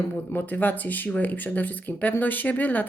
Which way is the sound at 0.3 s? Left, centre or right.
Left.